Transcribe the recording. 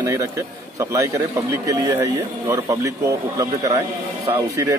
नहीं रखे, सप्लाई करे, पब्लिक के लिए है ये और पब्लिक को उपलब्ध कराएं उसी रेट।